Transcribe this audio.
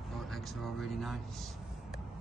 Both legs are all really nice.